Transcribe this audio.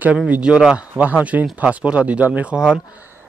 Ҳамин видеора ва ҳамчунин паспорта дидан мехоҳанд.